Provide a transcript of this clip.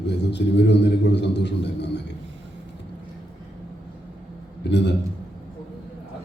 സിനിമയിൽ വന്നതിനൊക്കെ വളരെ സന്തോഷമുണ്ടായിരുന്നു അന്നൊക്കെ. പിന്നെന്താ?